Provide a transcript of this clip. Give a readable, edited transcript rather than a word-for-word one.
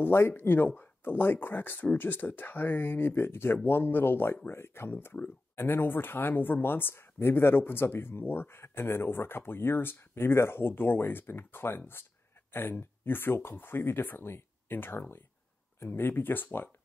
The light cracks through just a tiny bit. You get one little light ray coming through. And then over time, over months, maybe that opens up even more. And then over a couple of years, maybe that whole doorway has been cleansed and you feel completely differently internally. And maybe guess what?